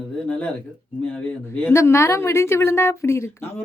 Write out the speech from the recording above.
அது நல்லா இருக்கு உண்மையாவே. அந்த இந்த மரம் இடிஞ்சு விழுந்தா அப்படி இருக்கு. நாங்க.